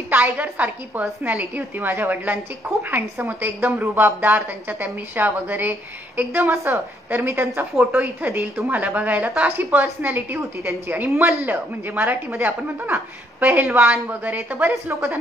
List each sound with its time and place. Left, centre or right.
0.1 s a woman's voice: right
7.9 s a woman's voice: right
12.9 s speech: right
13.7 s speech: centre
14.0 s speech: right